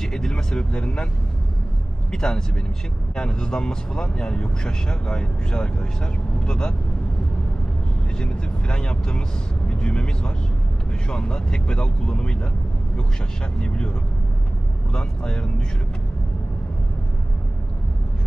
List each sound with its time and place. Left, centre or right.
0.0 s speech: centre
2.1 s speech: centre
8.2 s speech: left
13.6 s speech: left
14.9 s speech: left